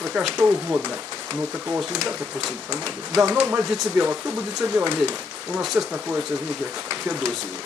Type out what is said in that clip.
Пока что угодно. Но такого нельзя допустить, понимаете? Да, норма децибела. Кто будет децибела мерить? У нас СЭС находится, извините, в Феодосии.